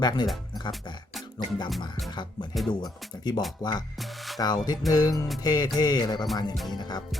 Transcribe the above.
Black นี่แหละนะครับ แต่ลงดำมานะครับ เหมือนให้ดูแบบอย่างที่บอกว่าเก่านิดนึงเท่ๆอะไรประมาณอย่างนี้นะครับ